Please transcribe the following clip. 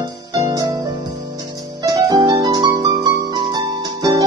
(no speech)